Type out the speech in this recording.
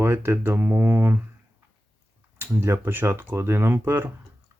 Давайте дамо для початку 1 ампер.